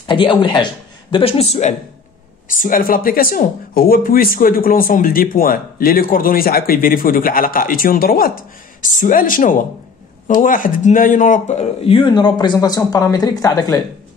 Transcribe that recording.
هذه أول حاجة. دابا شنو السؤال؟ السؤال في l'application هو puisque دوك l'ensemble des points les coordonnées تاعك كيفيريفيو دوك العلاقة est une droite، السؤال شنو هو؟ هو حددنا une représentation paramétrique تاع داك.